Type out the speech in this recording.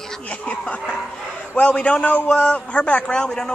Yeah, you are. Well, we don't know her background. We don't know.